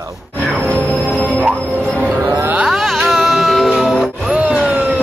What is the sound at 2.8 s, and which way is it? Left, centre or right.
Music, centre.